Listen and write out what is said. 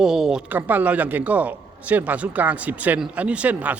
โหกำปั้นเราอย่างเก่งก็เส้นผ่านศูนย์กลาง 10 เซนอันนี้เส้นผ่าน